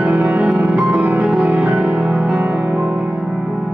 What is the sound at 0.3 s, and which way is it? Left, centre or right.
Music, right.